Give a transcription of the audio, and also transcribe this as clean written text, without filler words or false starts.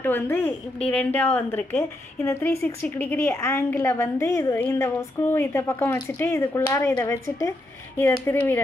வந்து இப்படி ரெண்டாக வந்திருக்கு. இந்த 360 டிகிரி ஆங்கிளை வந்து இது இந்த ஸ்க்ரூ இந்த பக்கம் வச்சுட்டு இதுக்குள்ளார இதை வச்சுட்டு இதை திருவிட.